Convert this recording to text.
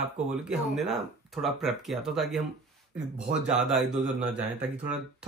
आपको बोलूं कि हमने ना थोड़ा प्रेप किया था ताकि हम बहुत ज्यादा इधर उधर ना जाएं, ताकि थोड़ा।